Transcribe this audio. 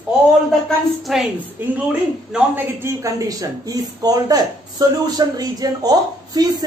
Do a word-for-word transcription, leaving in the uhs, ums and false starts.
All the constraints including non-negative condition is called solution region or feasible.